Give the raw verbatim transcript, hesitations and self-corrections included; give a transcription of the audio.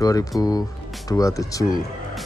dua ribu dua puluh tujuh.